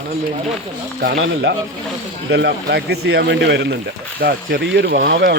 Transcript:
കാണാനല്ല, ഇതെല്ലാം പ്രാക്ടീസ് ചെയ്യാൻ വേണ്ടി വരുന്നുണ്ട്. ഇതാ ചെറിയൊരു വാവ.